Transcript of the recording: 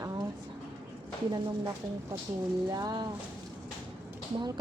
Tinanom na kong patula. Mahal.